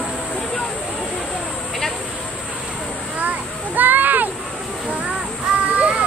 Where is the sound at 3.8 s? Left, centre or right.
Right.